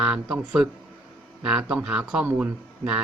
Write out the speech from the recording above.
านต้องฝึก นะต้องหาข้อมูลนะ